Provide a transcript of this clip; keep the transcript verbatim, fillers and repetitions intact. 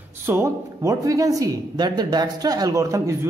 So what we can see that the Dijkstra algorithm is used.